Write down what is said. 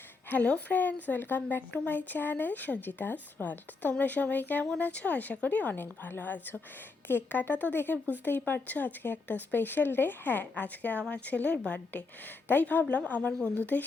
Hello friends, welcome back to my channel Sanchita's world. তোমরা সবাই কেমন আছো? আশা করি অনেক ভালো আছো। কেক কাটা তো দেখে বুঝতেই পারছো আজকে একটা স্পেশাল ডে। হ্যাঁ, আজকে আমার ছেলের বার্থডে। তাই ভাবলাম আমার বন্ধুদের